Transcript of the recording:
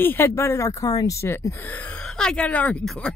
He headbutted our car and shit. I got it all recorded.